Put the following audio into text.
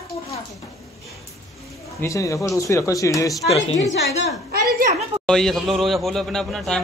नीचे नहीं रखो, उस पर रखो, इस पे रखेंगे। गिर जाएगा। अरे जी हमने भैया सब लोग रोजा खोलो अपना अपना टाइम।